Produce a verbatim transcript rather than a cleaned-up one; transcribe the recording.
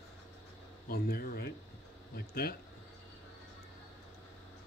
On there, right? Like that.